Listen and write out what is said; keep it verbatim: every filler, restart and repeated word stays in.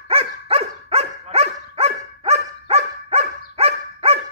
(no speech)